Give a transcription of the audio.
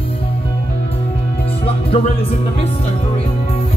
It's like gorillas in the mist over here.